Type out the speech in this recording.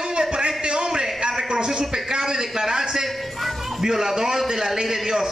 Hubo para este hombre a reconocer su pecado y declararse violador de la ley de Dios?